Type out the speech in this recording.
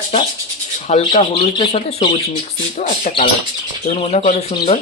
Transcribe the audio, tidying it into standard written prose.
একটা হালকা হলুদের সাথে সবুজ মিশ্রিত একটা কালার। দেখুন বন্ধুরা কত সুন্দর।